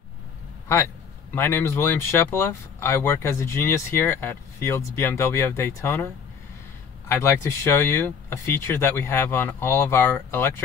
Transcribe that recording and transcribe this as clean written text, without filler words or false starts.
Hi, my name is William Shepelev. I work as a genius here at Fields BMW of Daytona. I'd like to show you a feature that we have on all of our electric